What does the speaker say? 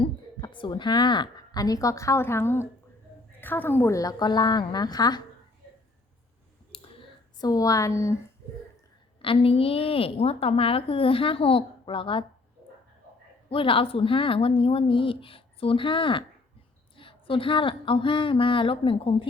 กับ 05 อันนี้ก็เข้าทั้งบนแล้วก็ล่างนะคะ ส่วนอันนี้งวดต่อมาก็คือ 56 เราก็ อุ้ยเราเอา 05งวดนี้ 05 05 เอา 5 มาลบ 1คงที่